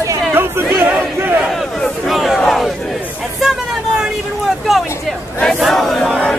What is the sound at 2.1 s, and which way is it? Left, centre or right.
Battle cry, centre.